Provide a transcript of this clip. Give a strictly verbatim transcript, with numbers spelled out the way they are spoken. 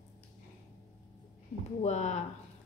Buah.